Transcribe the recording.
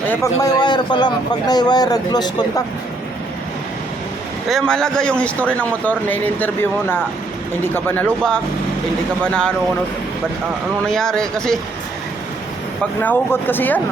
Kaya pag may wire pala, pag may wire, nag-close contact. Kaya mahalaga yung history ng motor na in-interview mo na hindi ka ba nalubak, hindi ka ba na ano nangyari kasi pag nahugot kasi yan.